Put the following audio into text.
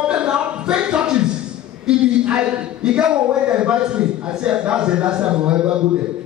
Of them na fake churches. E get one wey dem invite me, I say that's the last time I will ever go there.